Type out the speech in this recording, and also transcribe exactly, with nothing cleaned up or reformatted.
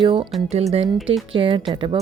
Until then, take care. Tata.